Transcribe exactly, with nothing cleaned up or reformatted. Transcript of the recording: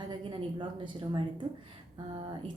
ಹಾಗಾಗಿ ನಾನು ಈ ವ್ಲಾಗ್ನ ಶುರು ಮಾಡಿದ್ದು. ಈ.